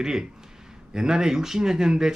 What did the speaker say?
옛날에 60년대,